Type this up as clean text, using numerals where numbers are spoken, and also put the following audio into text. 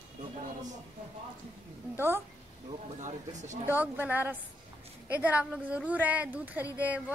Dog Banaras. इधर आप लोग ज़रूर आए, दूध खरीदे।